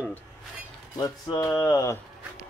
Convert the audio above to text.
Let's